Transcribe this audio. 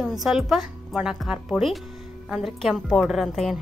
ಒಂದು ಸ್ವಲ್ಪ ಒಣ ಖಾರ ಪುಡಿ, ಅಂದರೆ ಕೆಂಪು ಪೌಡ್ರ್ ಅಂತ ಏನು.